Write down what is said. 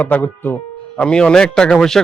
করতো। আমি অনেক টাকা পয়সা।